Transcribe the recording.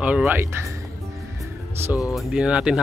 Alright. So, hindi na natin